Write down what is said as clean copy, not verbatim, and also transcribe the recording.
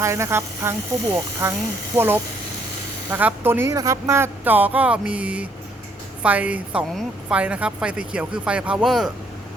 ช้นะครับ ทั้งขั้วบวกทั้งขั้วลบ นะครับ ตัวนี้นะครับหน้าจอก็มี ไฟ 2 ไฟนะครับ ไฟสีเขียวคือไฟ power